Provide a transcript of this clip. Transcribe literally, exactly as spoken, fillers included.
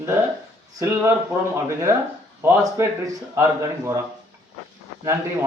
இந்த சில்வர் புரம் அப்படிங்கிற phosphate rich organic உரம். நன்றி.